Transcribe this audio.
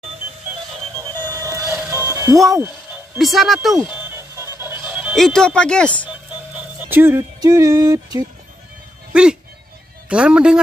Wow, di sana tuh. Itu apa guys? Curut, curut, curut. Wih, kalian mendengar?